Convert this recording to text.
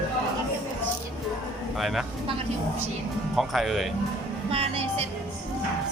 กระเทียมอบชีส อะไรนะ ปลากระเทียมอบชีส ของใครเอ่ย มาในเซ็ต